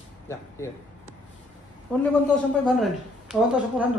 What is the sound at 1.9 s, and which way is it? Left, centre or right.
A woman's voice, centre.